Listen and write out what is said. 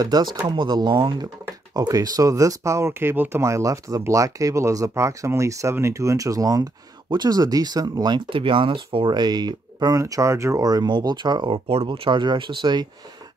It does come with a long... Okay, so this power cable to my left, the black cable, is approximately 72 inches long, which is a decent length, to be honest, for a permanent charger or a mobile charger or portable charger, I should say.